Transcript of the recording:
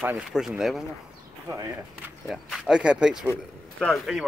Famous prison there, wasn't it? Oh, yeah. Yeah. Okay, Pete. So anyway.